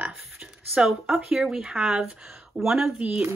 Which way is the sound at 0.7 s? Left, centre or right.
Centre.